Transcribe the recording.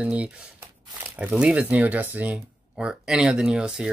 I believe it's Neo Destiny or any of the Neo series.